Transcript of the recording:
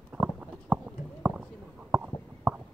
약간 튀는 거.